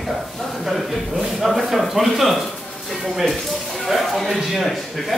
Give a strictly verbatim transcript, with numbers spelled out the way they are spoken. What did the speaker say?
Dá essa cara aqui. Dá pra aqui, ó. Olha o tanto. Seu comédia. É comediante. Você quer?